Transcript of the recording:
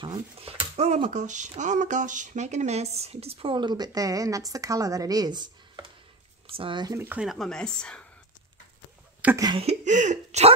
Oh my gosh, making a mess. Just pour a little bit there, and that's the colour that it is. So let me clean up my mess. Okay.